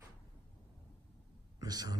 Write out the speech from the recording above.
The sun.